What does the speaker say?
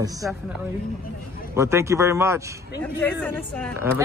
Definitely. Well, thank you very much. Thank you. MJ's innocent. Have a